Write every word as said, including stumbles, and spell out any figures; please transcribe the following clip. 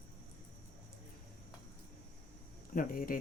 ನೋಡಿ, ಈ ರೀತಿ.